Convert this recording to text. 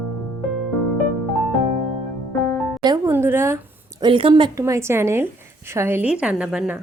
Hello বন্ধুরা, welcome back to my channel Saheli রান্নাবান্না।